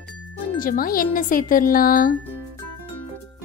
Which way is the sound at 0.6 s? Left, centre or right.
Left.